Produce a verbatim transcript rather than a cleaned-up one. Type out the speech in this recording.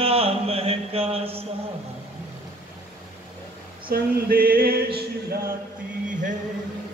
महका सा संदेश लाती है।